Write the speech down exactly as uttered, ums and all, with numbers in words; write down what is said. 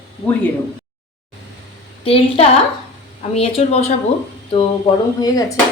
গুলিয়ে নেব। তেলটা আমি এঁচোড় বসাবো, তো গরম হয়ে গেছে।